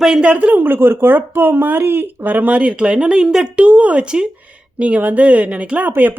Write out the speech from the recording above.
இப்போ இந்த இடத்துல உங்களுக்கு ஒரு குழப்பம் மாதிரி வர மாதிரி இருக்கலாம். என்னென்னா இந்த டூவை வச்சு நீங்கள் வந்து நினைக்கலாம். அப்போ எப்போ